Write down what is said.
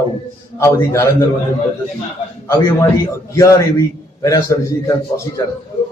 આ બધી જાલંધર વંદન પદ્ધતિ, આવી અમારી 11 એવી પેરાસર્જિકલ પ્રોસિજર.